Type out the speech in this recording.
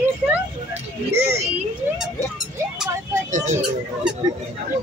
ভয় পাচ্ছে।